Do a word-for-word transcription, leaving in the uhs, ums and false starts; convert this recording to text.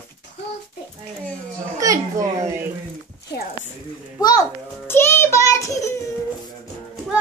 Perfect. Good boy. Hills. Whoa! T-button!